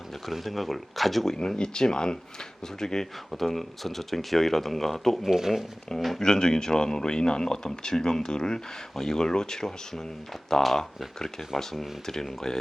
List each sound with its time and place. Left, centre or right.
0.3 s speech: centre
1.4 s speech: left; by 5.2 s centre
5.2 s speech: centre
6.1 s speech: left
10.8 s speech: centre